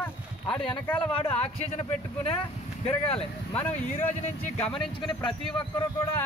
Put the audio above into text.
ఆడు వెనకాల వాడు ఆక్సిజన్ పెట్టుకునే తిరగాలి. మనం ఈ రోజు నుంచి గమనించుకుని ప్రతి ఒక్కరూ కూడా.